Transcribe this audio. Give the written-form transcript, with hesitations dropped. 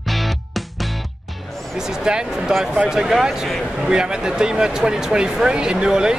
This is Dan from Dive Photo Guide. We are at the DEMA 2023 in New Orleans.